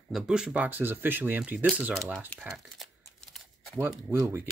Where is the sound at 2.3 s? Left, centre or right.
Centre.